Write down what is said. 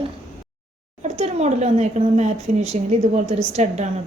അടുത്തൊരു മോഡൽ വന്നേക്കുന്നത് മാറ്റ് ഫിനിഷിങ്ങിൽ ഇതുപോലത്തെ ഒരു സ്റ്റഡാണ്.